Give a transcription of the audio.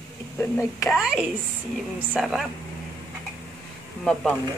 Ito na guys, yung sarap. Mabango.